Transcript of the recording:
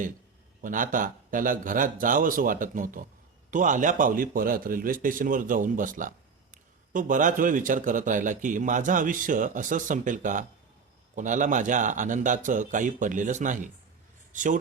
पण आता त्याला घरात जावंसं वाटत नव्हतं. तो आल्या पावली परत रेल्वे स्टेशनवर जाऊन बसला. तो बराच वेळ विचार करत राहिला की माझं आयुष्य असंच संपेल का? कोणाला माझ्या आनंदाचं काही पडलेलंच नाही. शेवटी.